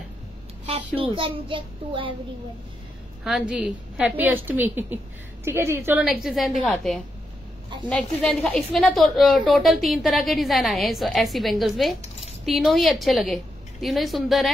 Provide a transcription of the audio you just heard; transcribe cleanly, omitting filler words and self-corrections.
Happy Kanjak to everyone. हाँ जी, happy अष्टमी। ठीक है जी, चलो नेक्स्ट डिजाइन दिखाते हैं। नेक्स्ट डिजाइन दिखा, इसमें ना तो टोटल 3 तरह के डिजाइन आए हैं ऐसी बैंगल्स में, तीनों ही अच्छे लगे, तीनों ही सुंदर हैं।